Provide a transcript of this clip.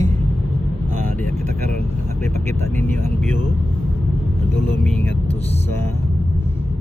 Di kita karon ako ipakita ninyo ang view. Dulo mi ngadto sa.